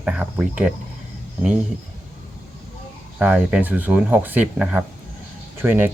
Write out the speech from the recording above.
นะครับปุ๋ยเกต อันนี้ ใส่เป็น 0060 นะครับ ช่วยใน